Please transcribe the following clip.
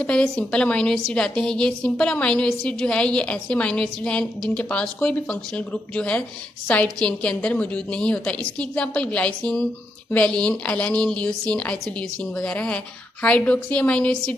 पहले simple amino acid आते हैं। ये simple amino acid जो है ये ऐसे अमाइनो एसिड हैं जिनके पास कोई भी फंक्शनल ग्रुप जो है साइड चेन के अंदर मौजूद नहीं होता। इसकी example glycine, valine, alanine, leucine, isoleucine वगैरह है। Hydroxy amino acid.